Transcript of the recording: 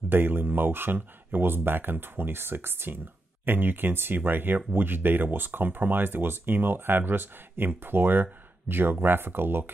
Dailymotion. It was back in 2016. And you can see right here which data was compromised. It was email address, employer, geographical